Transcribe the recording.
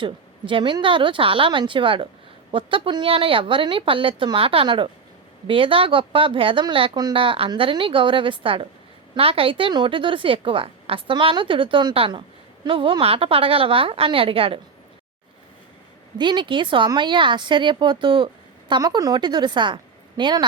జమీందారు చాలా మంచివాడు. ఉత్త పుణ్యాన ఎవ్వరినీ పల్లెత్తు మాట అనడు. బీద గొప్ప భేదం లేకుండా అందరినీ గౌరవిస్తాడు. నాకైతే నోటి దురుసు ఎక్కువ. అస్తమాను తిడుతుంటాను. నువ్వు మాట పడగలవా అని అడిగాడు. దీనికి సోమయ్య ఆశ్చర్యపోతూ, తమకు నోటి దురుసా? నేను